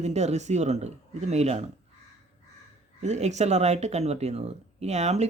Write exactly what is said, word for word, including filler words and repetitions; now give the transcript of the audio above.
ഇതിന്റെ റിസീവറുണ്ട്. ഇത് മെയിലാണ്. ഇത് X L R ആയിട്ട് കൺവേർട്ട് ചെയ്യുന്നത്. ഇനി ആംപ്ലി.